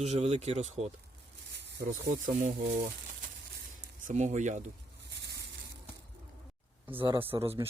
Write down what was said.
Дуже великий розход. Розход самого яду. Зараз розмішаємо.